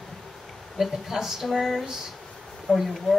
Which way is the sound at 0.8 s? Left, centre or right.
Centre.